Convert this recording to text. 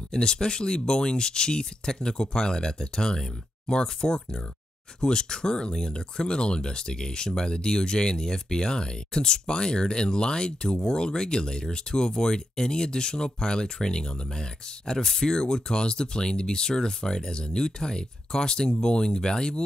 and especially Boeing's chief technical pilot at the time, Mark Forkner, who is currently under criminal investigation by the DOJ and the FBI, conspired and lied to world regulators to avoid any additional pilot training on the MAX, out of fear it would cause the plane to be certified as a new type, costing Boeing valuable